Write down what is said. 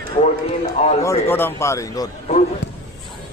14 all. Good, good umpiring, good.